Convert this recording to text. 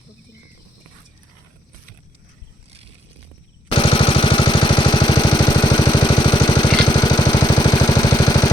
(no speech)